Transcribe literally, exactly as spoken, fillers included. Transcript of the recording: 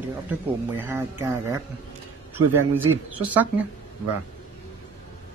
Optical mười hai K ghép chui ven nguyên zin xuất sắc nhé. Vâng.